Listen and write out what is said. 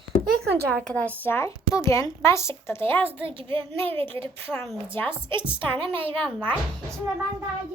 İlk önce arkadaşlar, bugün başlıkta da yazdığı gibi meyveleri puanlayacağız. 3 tane meyvem var. Şimdi ben daha